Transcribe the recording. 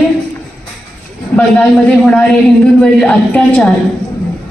बंगालमध्ये होणारे हिंदूंवरील अत्याचार.